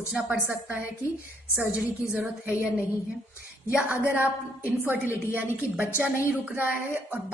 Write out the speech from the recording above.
सोचना पड़ सकता है कि सर्जरी की जरूरत है या नहीं है। या अगर आप इनफर्टिलिटी यानी कि बच्चा नहीं रुक रहा है और